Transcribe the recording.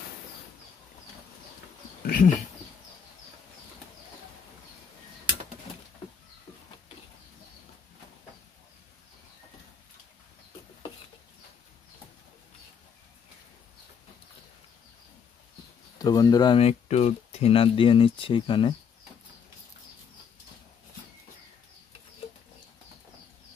তো বন্ধুরা, আমি একটু থিনার দিয়ে নিচ্ছি এখানে।